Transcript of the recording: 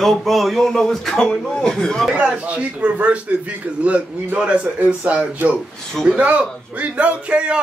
Yo, bro, you don't know what's going on, bro. They got cheek reversed the V, cause look, we know that's an inside joke. We know KR.